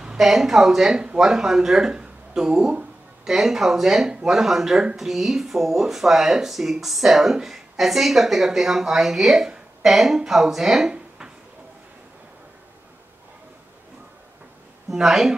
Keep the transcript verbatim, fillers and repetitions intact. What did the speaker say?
Ten thousand one hundred two, ten thousand one hundred three, four, five, six, seven, ऐसे ही करते करते हम आएंगे ten thousand nine.